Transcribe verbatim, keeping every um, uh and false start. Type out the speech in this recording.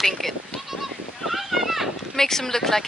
Think it makes them look like